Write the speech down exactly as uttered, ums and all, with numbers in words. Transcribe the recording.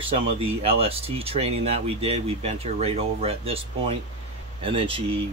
Some of the L S T training that we did, we bent her right over at this point, and then she